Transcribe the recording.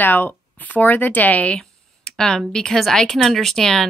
Out for the day, because I can understand.